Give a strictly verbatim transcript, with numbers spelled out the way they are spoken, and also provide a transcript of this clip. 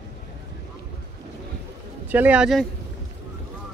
चले आ जाएं।